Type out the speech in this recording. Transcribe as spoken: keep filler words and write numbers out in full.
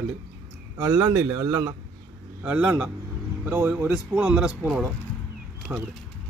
എള്ളെണ്ണ ഇല്ല, എള്ളെണ്ണ എള്ളെണ്ണ ഒരു ഒരു സ്പൂൺ ഒന്നര സ്പൂണോളം അവിടെ.